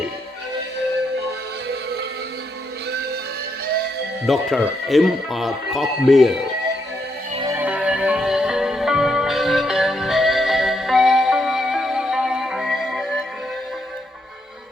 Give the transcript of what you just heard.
Doctor M.R. Kappmeier.